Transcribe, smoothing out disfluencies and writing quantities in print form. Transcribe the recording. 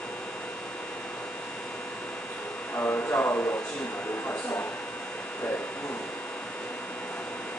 叫永庆南路快送，对，嗯。